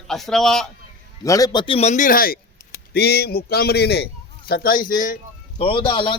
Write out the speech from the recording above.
आश्रवा गणपती मंदिर आहे ती मुक्काम रीने सकाळी से तळोदा आला.